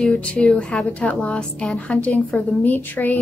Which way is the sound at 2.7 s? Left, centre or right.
Left.